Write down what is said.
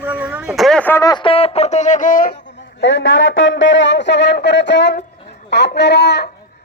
যে সমস্ত প্রতিযোগী এই ম্যারাথন দৌড়ে অংশগ্রহণ করেছেন, আপনারা।